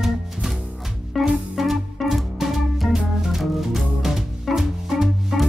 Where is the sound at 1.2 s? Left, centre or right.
Centre.